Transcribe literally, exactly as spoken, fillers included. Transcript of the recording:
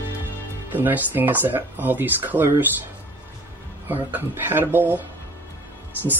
The nice thing is that all these colors are compatible. Since